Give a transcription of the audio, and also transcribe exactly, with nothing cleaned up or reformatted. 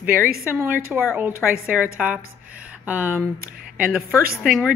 Very similar to our old Triceratops. Um, and the first thing we're